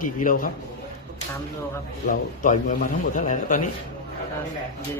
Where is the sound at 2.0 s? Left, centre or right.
Left.